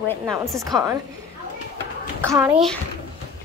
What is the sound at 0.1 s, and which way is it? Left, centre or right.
Speech, centre.